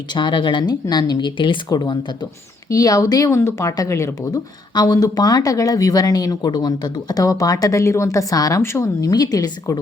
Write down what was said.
ವಿಚಾರಗಳನ್ನೇ ನಾನು ನಿಮಗೆ ತಿಳಿಸ್ಕೊಡುವಂಥದ್ದು. ಈ ಯಾವುದೇ ಒಂದು ಪಾಠಗಳಿರ್ಬೋದು, ಆ ಒಂದು ಪಾಠಗಳ ವಿವರಣೆಯನ್ನು ಕೊಡುವಂಥದ್ದು ಅಥವಾ ಪಾಠದಲ್ಲಿರುವಂಥ ಸಾರಾಂಶವನ್ನು ನಿಮಗೆ ತಿಳಿಸಿಕೊಡುವ.